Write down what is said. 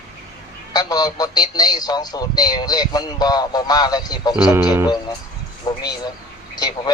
คันบ่ติดในสองสูตรนี่เลขมันบ่มาเลยที่ผมสังเกตเบิ่งนะ บ่มีเลย ที่ผม